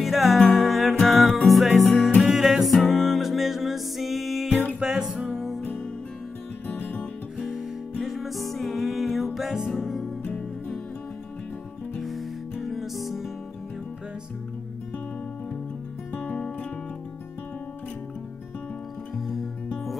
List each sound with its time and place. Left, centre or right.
0.0 s music: centre
2.2 s music: centre
6.7 s music: left
7.3 s music: centre
12.0 s music: centre
16.2 s music: left
19.1 s music: centre